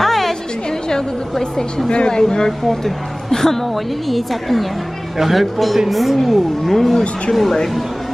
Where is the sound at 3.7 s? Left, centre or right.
Centre.